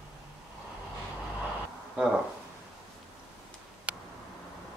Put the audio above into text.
Voilà.